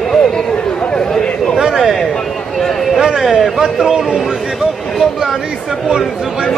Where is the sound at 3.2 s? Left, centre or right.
Centre.